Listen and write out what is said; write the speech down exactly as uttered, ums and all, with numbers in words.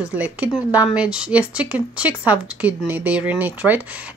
Like kidney damage. Yes, chicken chicks have kidney, they urinate, right?